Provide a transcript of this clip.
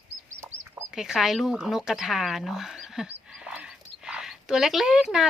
คล้ายๆ ลูกนกกระทาเนาะ ตัวเล็กๆน่า